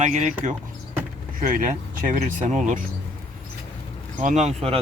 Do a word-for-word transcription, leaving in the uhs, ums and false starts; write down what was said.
Gerek yok. Şöyle çevirirsen olur. Ondan sonra.